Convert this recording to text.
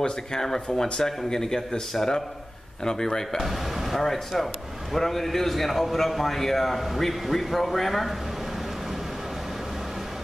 Pause the camera for 1 second. I'm going to get this set up and I'll be right back. All right, so what I'm going to do is I'm going to open up my reprogrammer.